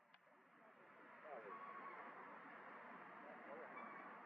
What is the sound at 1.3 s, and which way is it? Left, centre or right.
Vehicle, centre.